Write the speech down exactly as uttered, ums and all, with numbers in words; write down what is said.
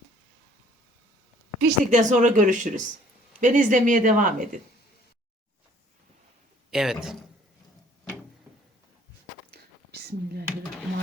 Piştikten sonra görüşürüz. Beni izlemeye devam edin. Evet. Bismillahirrahmanirrahim.